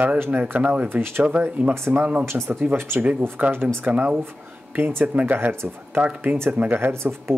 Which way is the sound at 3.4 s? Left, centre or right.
Right.